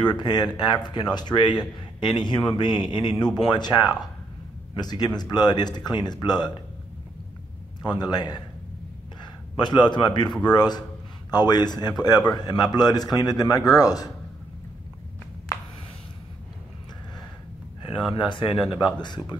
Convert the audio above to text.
European, African, Australia, any human being, any newborn child. Mr. Givens' blood is the cleanest blood on the land. Much love to my beautiful girls, always and forever. And my blood is cleaner than my girls. And I'm not saying nothing about the super.